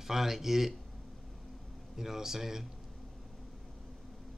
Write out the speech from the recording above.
Finally get it. You know what I'm saying?